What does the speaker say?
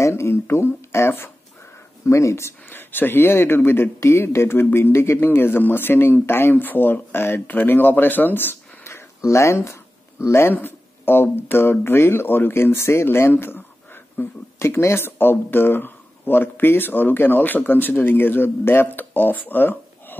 N into F minutes. So here it will be the T that will be indicating as the machining time for drilling operations, length of the drill, or you can say length thickness of the workpiece, or you can also considering as a depth of a